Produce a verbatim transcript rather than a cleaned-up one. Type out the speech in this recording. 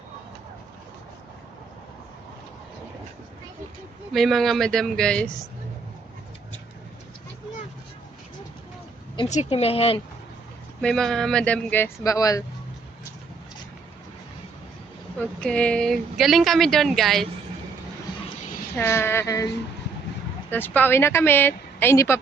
May mga madam, guys. M C Kimahan. May mga madam, guys, bawal. Okay. Galing kami doon, guys. Yan. Tapos pauwi na kami. Ay, hindi pa.